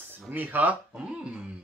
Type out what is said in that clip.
Micha.